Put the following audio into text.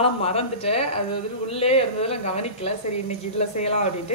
மறந்துட்டேன். அது வந்துட்டு உள்ளே இருந்ததெல்லாம் கவனிக்கல. சரி இன்னைக்கு இதில் செய்யலாம் அப்படின்ட்டு.